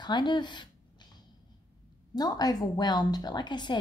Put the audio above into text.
Kind of not overwhelmed, but like I said,